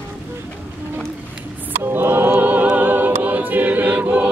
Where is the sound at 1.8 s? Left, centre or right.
Right.